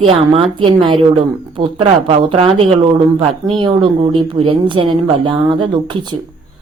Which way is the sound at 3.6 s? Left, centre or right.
Right.